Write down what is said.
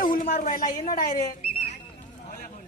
हुल मारू राहिला, ये ना डायरेक्ट.